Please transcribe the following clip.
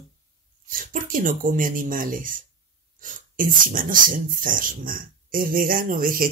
¿Por qué no come animales? Encima no se enferma. Es vegano, vegetariano.